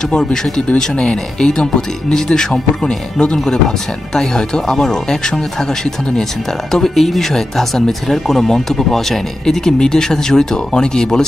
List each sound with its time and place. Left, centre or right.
0.1 s speech: centre
6.7 s speech: centre